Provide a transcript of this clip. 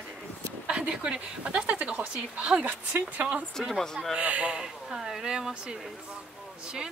あ、でこれ私たちが欲しいパンがついてますね。ついてますね。はい、羨ましいです。